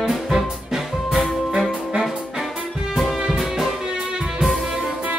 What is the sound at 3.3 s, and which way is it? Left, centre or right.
Music, centre.